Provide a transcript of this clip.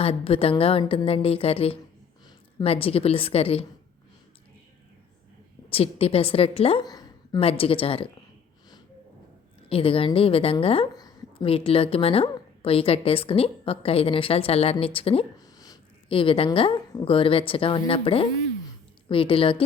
అద్భుతంగా ఉంటుందండి ఈ కర్రీ, మజ్జిగ పులుసు కర్రీ. చిట్టి పెసరట్ల మజ్జిగ చారు. ఇదిగోండి, ఈ విధంగా వీటిలోకి మనం పొయ్యి కట్టేసుకుని ఒక 5 నిమిషాలు చల్లారనిచ్చుకుని ఈ విధంగా గోరువెచ్చగా ఉన్నప్పుడే వీటిలోకి.